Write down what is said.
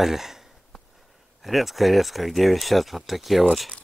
Редко-редко, где висят вот такие вот.